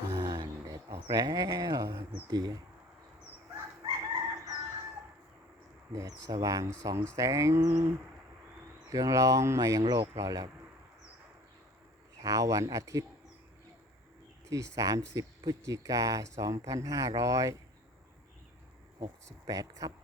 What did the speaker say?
แดดออกแล้วพอดี แดดสว่างส่องแสง เรืองรองมายังโลกเราแล้ว เช้าวันอาทิตย์ ที่ 30 พฤศจิกา 2568 ครับ